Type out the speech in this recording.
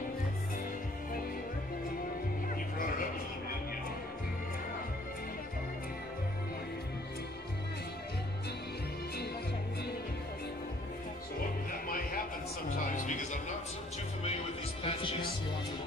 You brought it up a little bit, yeah. So what that might happen sometimes, because I'm not too familiar with these patches.